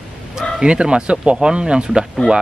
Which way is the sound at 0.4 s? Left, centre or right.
Right.